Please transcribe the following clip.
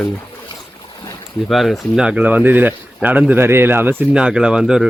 இது பாருங்க, சின்னாக்களை வந்து இதில் நடந்து வரைய இல்லாமல் சின்னாக்களை வந்து ஒரு